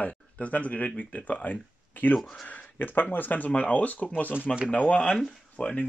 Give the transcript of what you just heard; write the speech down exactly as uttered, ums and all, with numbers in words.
Das ganze Gerät wiegt etwa ein Kilo. Jetzt packen wir das Ganze mal aus, gucken wir es uns mal genauer an. Vor allen Dingen,